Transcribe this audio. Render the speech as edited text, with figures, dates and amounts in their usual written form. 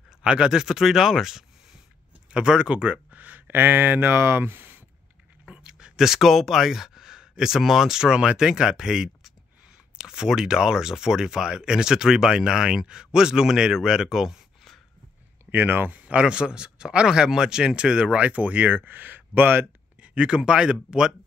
I got this for $3, a vertical grip. And the scope, it's a Monstrum. I think I paid $40 or $45, and it's a 3x9 with illuminated reticle. You know, I don't have much into the rifle here, but you can buy the what.